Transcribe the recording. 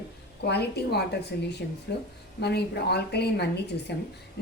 Quality water సొల్యూషన్స్లో మనం ఇప్పుడు alkaline అన్నీ చూసాము.